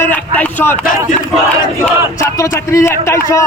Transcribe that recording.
একটাই স্বর, ছাত্রছাত্রীর একটাই স্বর।